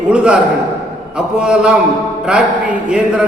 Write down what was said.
உழுதார்கள். அப்போதெல்லாம் டிராக்டரி இயந்திரங்கள்.